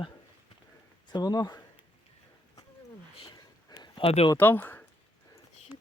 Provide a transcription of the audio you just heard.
Це воно? А де отам?